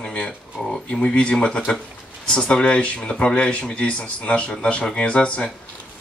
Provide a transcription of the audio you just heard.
И мы видим это как составляющими, направляющими деятельность нашей организации.